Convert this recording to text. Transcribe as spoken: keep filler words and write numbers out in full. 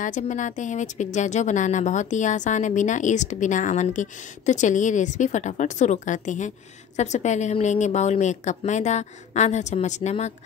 आज हम बनाते हैं वेज पिज़्ज़ा, जो बनाना बहुत ही आसान है, बिना ईस्ट बिना अवन के। तो चलिए रेसिपी फटाफट शुरू करते हैं। सबसे पहले हम लेंगे बाउल में एक कप मैदा, आधा चम्मच नमक।